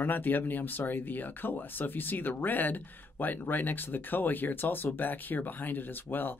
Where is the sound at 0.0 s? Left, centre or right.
Left.